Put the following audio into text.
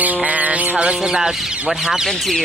And tell us about what happened to you.